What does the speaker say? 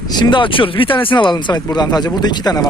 Şimdi açıyoruz. Bir tanesini alalım Samet buradan sadece. Burada iki tane var.